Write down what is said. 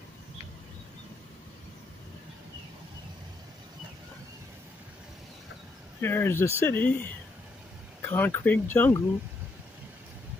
There's the city, concrete jungle.